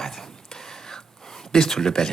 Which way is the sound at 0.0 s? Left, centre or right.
Centre.